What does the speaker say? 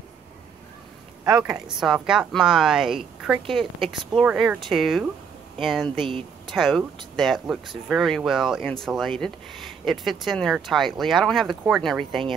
Okay, so I've got my Cricut ExploreAir 2 in the tote that looks very well insulated. It fits in there tightly. I don't have the cord and everything.